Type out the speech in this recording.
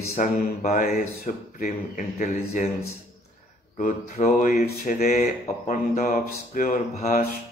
By Supreme Intelligence to throw its ray upon the obscure vast.